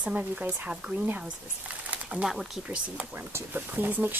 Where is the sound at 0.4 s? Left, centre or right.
Right.